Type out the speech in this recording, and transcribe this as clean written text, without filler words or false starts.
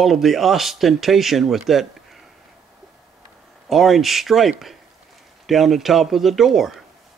All of the ostentation with that orange stripe down the top of the door.